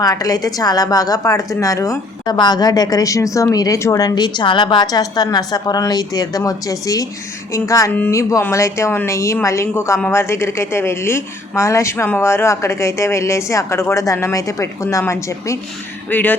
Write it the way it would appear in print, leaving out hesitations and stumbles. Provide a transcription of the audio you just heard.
పాటలు అయితే చాలా బాగా పాడుతున్నారు. బాగా డెకరేషన్స్ మీరే చూడండి, చాలా బాగా చేస్తారు నర్సాపురంలో ఈ తీర్థం వచ్చేసి. ఇంకా అన్ని బొమ్మలు అయితే ఉన్నాయి. మళ్ళీ ఇంకొక అమ్మవారి దగ్గరికి అయితే వెళ్ళి మహాలక్ష్మి అమ్మవారు అక్కడికైతే వెళ్ళేసి అక్కడ కూడా దండం అయితే పెట్టుకుందామని చెప్పి వీడియో.